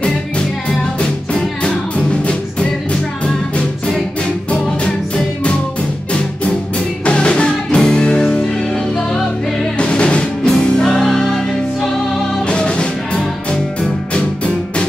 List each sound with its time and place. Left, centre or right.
3.5 s music: centre
7.1 s music: left; by 11.9 s centre
12.4 s music: centre